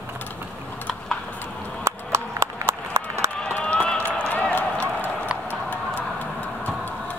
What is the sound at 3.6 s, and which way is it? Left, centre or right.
Run, left.